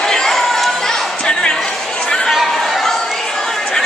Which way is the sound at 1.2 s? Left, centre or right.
Centre.